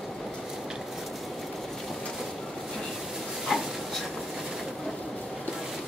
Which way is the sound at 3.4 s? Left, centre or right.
Centre.